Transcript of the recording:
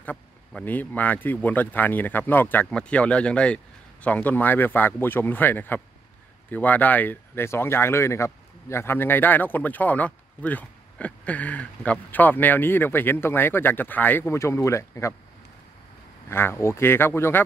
ครับวันนี้มาที่อุบลราชธานีนะครับ นอกจากมาเที่ยวแล้วยังได้ส่องต้นไม้ไปฝากคุณผู้ชมด้วยนะครับ ถือว่าได้สองอย่างเลยนะครับ อยากทำยังไงได้เนาะคนมันชอบเนาะคุณผู้ชม ครับชอบแนวนี้เดี๋ยวไปเห็นตรงไหนก็อยากจะถ่ายให้คุณผู้ชมดูเลยนะครับ โอเคครับคุณผู้ชมครับ